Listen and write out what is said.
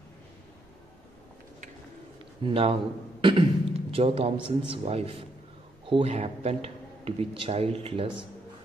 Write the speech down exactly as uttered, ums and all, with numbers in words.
Now, Joe Thompson's wife, who happened to be childless,